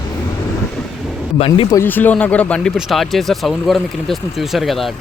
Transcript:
బండి పొజిషన్లో ఉన్నా కూడా బండి ఇప్పుడు స్టార్ట్ చేశారు, సౌండ్ కూడా మీకు వినిపిస్తుంది చూశారు కదా.